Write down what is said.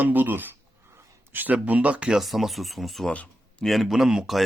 Budur. İşte bunda kıyaslama söz konusu var. Yani buna mukayese.